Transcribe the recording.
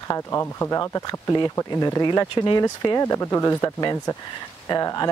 Gaat om geweld dat gepleegd wordt in de relationele sfeer. Dat bedoelt dus dat mensen aan